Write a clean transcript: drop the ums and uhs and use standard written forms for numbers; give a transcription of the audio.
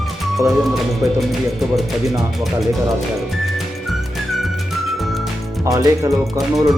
1539 October 10న ఒక లేఖ రాశారు. ఆ లేఖలో కర్నూలు.